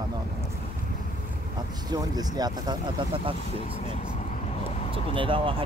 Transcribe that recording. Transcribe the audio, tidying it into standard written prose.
非常にですね、暖かくてですね、ちょっと値段は張